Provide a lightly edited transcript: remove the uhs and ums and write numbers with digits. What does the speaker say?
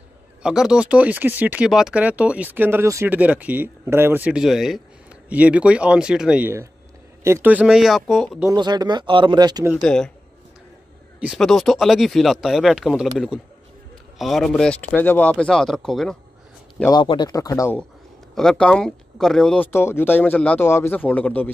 अगर दोस्तों इसकी सीट की बात करें तो इसके अंदर जो सीट दे रखी, ड्राइवर सीट जो है, ये भी कोई आम सीट नहीं है। एक तो इसमें ये आपको दोनों साइड में आर्म रेस्ट मिलते हैं। इस पर दोस्तों अलग ही फील आता है बैठ कर, मतलब बिल्कुल आर्म रेस्ट पे जब आप ऐसा हाथ रखोगे ना, जब आपका ट्रैक्टर खड़ा हो, अगर काम कर रहे हो दोस्तों, जुताई में चल रहा तो आप इसे फोल्ड कर दो।